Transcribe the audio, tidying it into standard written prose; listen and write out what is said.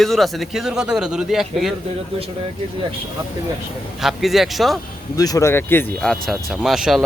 খেজুর আছে, খেজুর কত করে ধরে দিয়ে এক প্যাকেট? 200 টাকা KG, 100, half KG 100 টাকা। হাফ কেজি 100, 200 টাকা কেজি। আচ্ছা আচ্ছা, মাশাআল্লাহ।